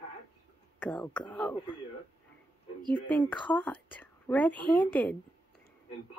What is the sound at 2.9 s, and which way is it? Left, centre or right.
Speech, centre.